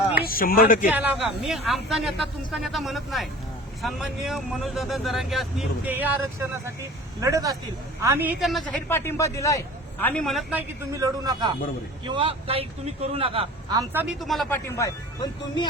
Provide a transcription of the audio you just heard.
100%. आमच्या का मी आमचा नेता तुमचा नेता म्हणत नाही. सन्माननीय मनोजदादा जरांगे असतील, तेही आरक्षणासाठी लढत असतील, आम्हीही त्यांना जाहीर पाठिंबा दिलाय. आम्ही म्हणत नाही की तुम्ही लढू नका किंवा काही तुम्ही करू नका. आमचा बी तुम्हाला पाठिंबा आहे, पण तुम्ही.